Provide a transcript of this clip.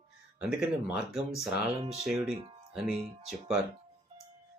అందుకని మార్గం సరళం చేయుడి అని చెప్పారు.